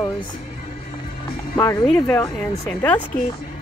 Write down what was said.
Margaritaville and Sandusky.